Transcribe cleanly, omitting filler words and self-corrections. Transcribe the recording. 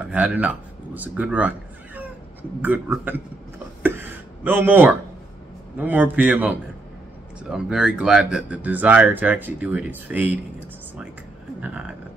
I've had enough. It was a good run. Good run. No more. No more PMO, man. So I'm very glad that the desire to actually do it is fading. It's just like, nah.